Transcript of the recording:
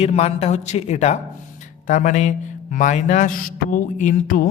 এর মানটা হচ্ছে এটা, তার মানে -2 ইন্টু।